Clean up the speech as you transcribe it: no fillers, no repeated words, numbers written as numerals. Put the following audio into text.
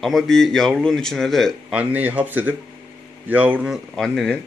Ama bir yavruluğun içine de anneyi hapsedip yavrunun, annenin.